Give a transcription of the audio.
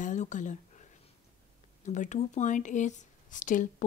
Yellow color. Number 2 point is still.